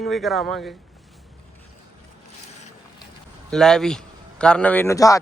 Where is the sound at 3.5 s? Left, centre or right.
Centre.